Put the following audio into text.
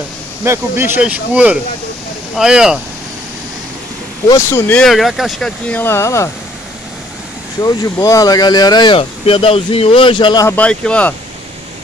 Como é que o bicho é escuro. Aí, ó. Poço Negro, a cascatinha lá, olha lá. Show de bola, galera. Aí, ó. Pedalzinho hoje, a Lar Bike lá.